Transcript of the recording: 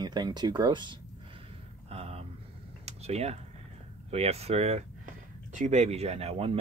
Anything too gross. So yeah, so we have two babies right now, one